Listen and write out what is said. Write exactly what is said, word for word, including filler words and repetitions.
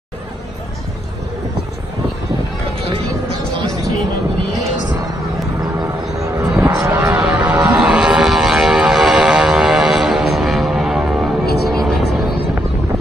Team over the years.